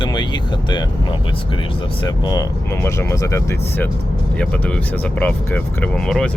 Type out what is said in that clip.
Будемо їхати, мабуть, скоріш за все, бо ми можемо зарядитися. Я подивився заправки в Кривому Розі.